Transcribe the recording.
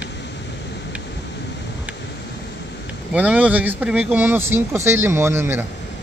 Bueno amigos, aquí exprimí como unos 5 o 6 limones, mira.